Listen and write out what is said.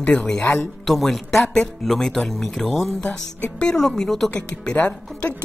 Real. Tomo el tupper, lo meto al microondas, espero los minutos que hay que esperar con tranquilidad.